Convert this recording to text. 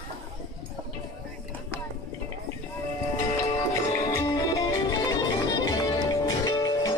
(no speech)